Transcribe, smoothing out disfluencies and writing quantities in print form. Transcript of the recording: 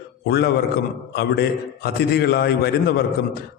ഉള്ളവർക്കും അവിടെ അതിഥികളായി വരുന്നവർക്കും.